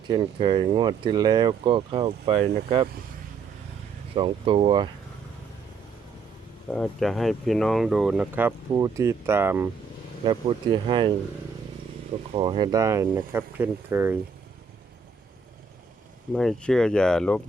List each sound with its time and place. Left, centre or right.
0.1 s speech: centre
4.1 s speech: right
6.7 s speech: centre
12.3 s speech: centre
16.3 s speech: centre